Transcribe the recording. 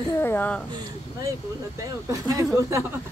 Twg yom? Kuv los teb, kuv los.